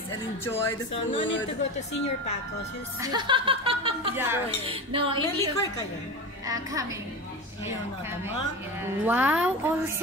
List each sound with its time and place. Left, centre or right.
0.5 s speech: centre
1.6 s speech: left
3.0 s speech: centre
5.2 s speech: centre
6.4 s speech: centre
9.0 s speech: centre